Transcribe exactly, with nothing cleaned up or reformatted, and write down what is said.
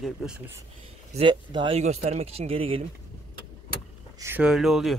Gidebiliyorsunuz. Size daha iyi göstermek için geri gelin. Şöyle oluyor.